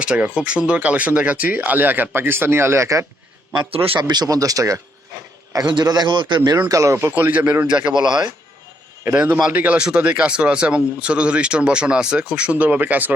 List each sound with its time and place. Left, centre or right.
0.0 s speech: centre; by 3.1 s right
3.5 s a man's voice: right
4.3 s a man's voice: right
6.7 s speech: right
7.1 s speech: right
9.5 s speech: right